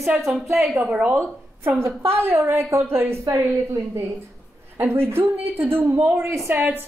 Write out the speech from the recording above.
Research on plague overall, from the paleorecord there is very little indeed. And we do need to do more research